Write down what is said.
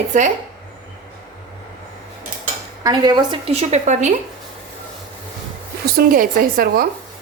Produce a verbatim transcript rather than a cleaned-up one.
घ्यायचं आहे आणि व्यवस्थित टिश्यू पेपरनी पुसून घ्यायचं हे सर्व.